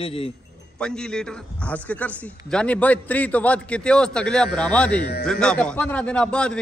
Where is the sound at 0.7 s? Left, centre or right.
Centre.